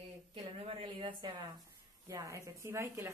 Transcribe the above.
Que la nueva realidad se haga ya efectiva y que la